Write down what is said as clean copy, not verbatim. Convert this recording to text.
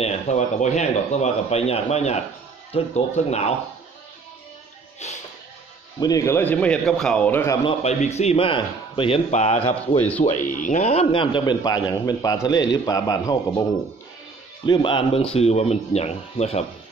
แต่ว่าก็บ่แฮงดอก แต่ว่าก็ไปยากมายาก เทิงตกเทิงหนาว มื้อนี้ก็เลยสิมาเฮ็ดกับข้าวนะครับเนาะ ไปบิ๊กซีมา ไปเห็นปลาครับ โอ้ย สวยงามงาม จักเป็นปลาหยัง เป็นปลาทะเลหรือปลาบ้านเฮาก็บ่ฮู้ ลืมอ่านเบิ่งชื่อว่ามันหยังนะครับ